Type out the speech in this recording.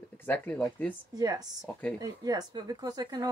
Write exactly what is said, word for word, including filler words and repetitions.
Exactly like this? Yes. Okay. Uh, yes, but because I can.